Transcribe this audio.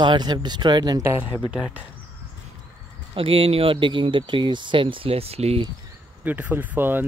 Cars have destroyed the entire habitat. Again, you are digging the trees senselessly. Beautiful ferns.